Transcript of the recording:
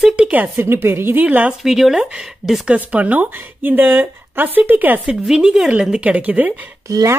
Acetic ஆசிட்னு பேர். இதையும் last வீடியோல டிஸ்கஸ் பண்ணோம். இந்த அசிட்டிக் ஆசிட் வினிகர்ல இருந்து கிடைக்குது.